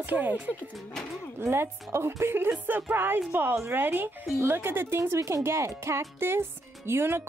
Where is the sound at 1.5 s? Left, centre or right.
Right.